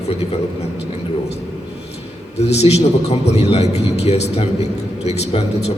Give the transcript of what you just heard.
For development and growth. The decision of a company like UKS Stamping to expand its